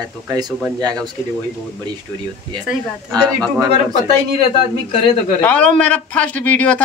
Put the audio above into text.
तो कैसे बन जाएगा, उसके लिए वही बहुत बड़ी स्टोरी होती है। सही बात है। इधर यूट्यूब के बारे में पता ही नहीं रहता, आदमी करे तो करे। और वो मेरा फर्स्ट वीडियो था।